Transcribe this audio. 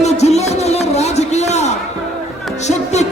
ಜಿಲ್ಲೆಯಲ್ಲಿ ರಾಜಕೀಯ ಶಕ್ತಿ.